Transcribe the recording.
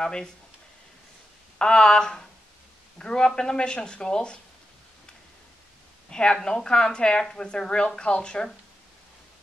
Grew up in the mission schools, had no contact with their real culture.